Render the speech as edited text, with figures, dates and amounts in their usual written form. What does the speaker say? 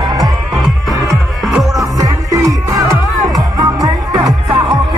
थोड़ा सेंटी।